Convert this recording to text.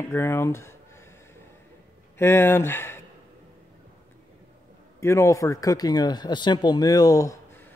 Ground. And you know, for cooking a simple meal,